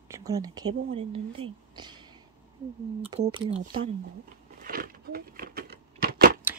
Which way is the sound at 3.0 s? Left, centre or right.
Centre.